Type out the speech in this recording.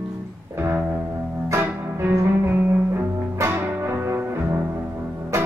(no speech)